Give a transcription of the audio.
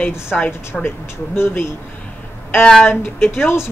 They decided to turn it into a movie. And it deals